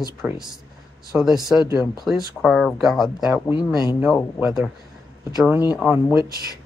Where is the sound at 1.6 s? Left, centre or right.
Centre.